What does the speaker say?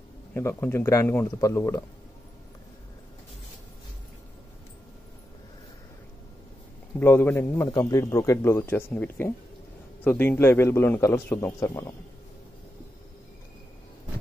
ఇలా కొంచెం గ్రాండ్గా ఉంటుంది పళ్ళు కూడా. బ్లౌజ్ కూడా ఏంటంటే మన complete brocade blouse వచ్చేస్తుంది వీటికి. సో దీంట్లో అవైలబుల్ ఉన్న కలర్స్ చూద్దాం ఒకసారి మనం.